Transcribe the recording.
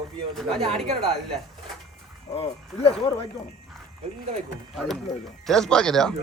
அடிக்கிறடா இல்ல. ஓ இல்ல, சோறு வைக்கணும். எங்க வைக்கணும்? டேஸ்ட் பார்க்கலையா?